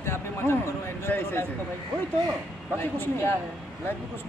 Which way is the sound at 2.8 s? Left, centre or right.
Left.